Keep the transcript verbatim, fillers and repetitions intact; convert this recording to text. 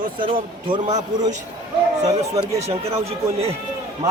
सर्व थोर महापुरुष सर्व स्वर्गीय शंकररावजी कोल्हे.